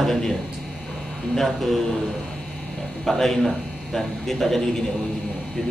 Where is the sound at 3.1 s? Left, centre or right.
Centre.